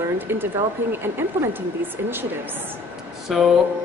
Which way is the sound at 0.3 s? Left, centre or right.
Right.